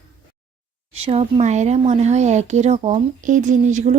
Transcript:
সব মায়েরা মনে হয় একই রকম। এই জিনিসগুলো।